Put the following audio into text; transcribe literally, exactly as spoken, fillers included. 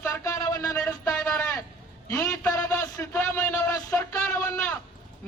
ಸರ್ಕಾರವನ್ನ ನಡೆಸ್ತಾ ಇದ್ದಾರೆ. ಈ ತರದ ಸಿದ್ದರಾಮಯ್ಯನವರ ಸರ್ಕಾರವನ್ನ.